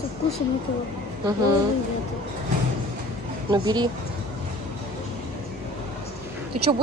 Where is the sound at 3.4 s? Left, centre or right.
Centre.